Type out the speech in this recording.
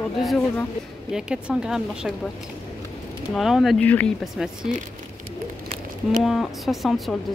Pour 2,20 €. Il y a 400 grammes dans chaque boîte. Alors là, on a du riz basmati. Moins 60 sur le